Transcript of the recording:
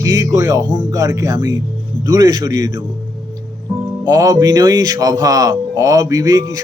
কি করে অহংকারকে আমি দূরে সরিয়ে দেব? অবিনয়ী স্বভাব, অবিবেকী।